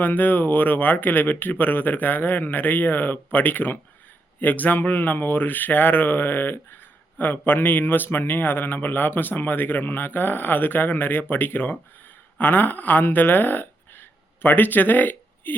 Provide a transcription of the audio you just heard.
வந்து ஒரு வாழ்க்கையில் வெற்றி பெறுவதற்காக நிறைய படிக்கிறோம். எக்ஸாம்பிள், நம்ம ஒரு ஷேரு பண்ணி இன்வெஸ்ட் பண்ணி அதில் நம்ம லாபம் சம்பாதிக்கிறோம்னாக்கா அதுக்காக நிறைய படிக்கிறோம். ஆனால் அதில் படித்ததை.